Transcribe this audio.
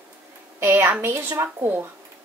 É a mesma cor.